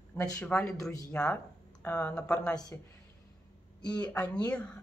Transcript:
Ночевали друзья на Парнасе, и они